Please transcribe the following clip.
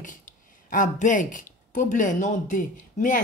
Abeg, problem no dey. May I.